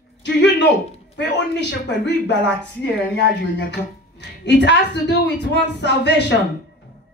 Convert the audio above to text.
Do you know pé ó ní ṣe pẹ̀lú ìgbàlà àti ẹ̀rín ayọ̀ èèyàn kan? It has to do with one's salvation.